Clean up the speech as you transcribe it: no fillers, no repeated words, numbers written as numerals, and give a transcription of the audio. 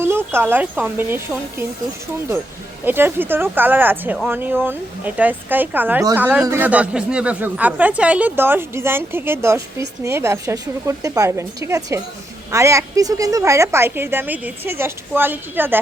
Colour combination কিন্তু সুন্দর। এটার ভিতরেও কালার আছে, অনিয়ন, এটা স্কাই কালার। কালারগুলো 10 পিস নিয়ে ব্যবসা করতে। আপনারা চাইলে 10 ডিজাইন থেকে 10 পিস নিয়ে ব্যবসা শুরু করতে পারবেন, ঠিক আছে? আর এক পিসও কিন্তু ভাইরা পাইকারি দামেই দিচ্ছে, জাস্ট কোয়ালিটিটা।